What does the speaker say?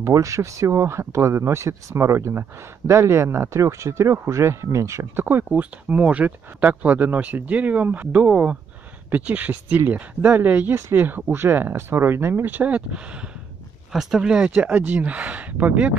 Больше всего плодоносит смородина. Далее на 3-4 уже меньше. Такой куст может так плодоносить деревом до 5-6 лет. Далее, если уже смородина мельчает, оставляете один побег.